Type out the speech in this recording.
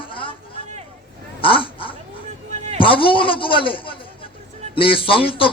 ప్రభువునకు వలె నీ సొంత.